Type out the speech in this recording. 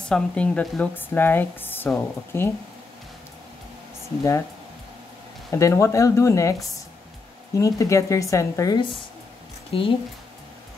Something that looks like so, okay? See that? And then what I'll do next, you need to get your centers, okay?